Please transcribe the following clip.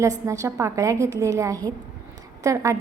लसणाच्या पाकळ्या घेतलेल्या आहेत. तर आधी.